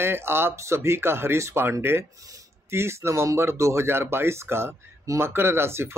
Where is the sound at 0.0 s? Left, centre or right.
Right.